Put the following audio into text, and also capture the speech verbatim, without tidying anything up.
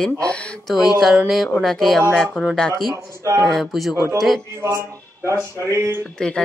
তো এই কারণে ওনাকে আমরা এখনও ডাকি পুজো করতে। তো এখানে।